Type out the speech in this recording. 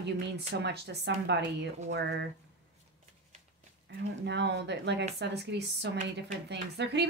You mean so much to somebody, or I don't know. That, like I said, this could be so many different things. There could even